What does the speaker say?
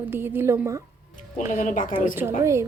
দিয়ে দিল মা। কোনটা যেন বাঁকা রয়েছে। চলো।